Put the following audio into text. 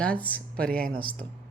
पर्याय नसतो.